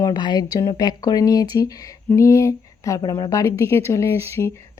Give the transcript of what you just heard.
আমার ভাইয়ের জন্য প্যাক করে নিয়েছি, নিয়ে তারপর আমরা বাড়ির দিকে চলে এসেছি।